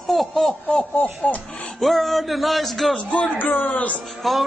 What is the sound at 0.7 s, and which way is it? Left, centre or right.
Speech, left.